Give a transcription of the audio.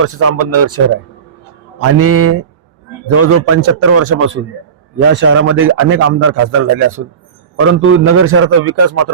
वर्षाचं अहमदनगर शहर आहे आणि जवळजवळ 75 वर्षापासून या शहरामध्ये अनेक आमदार खासदार झाले असून, परंतु नगर शहराचा विकास मात्र.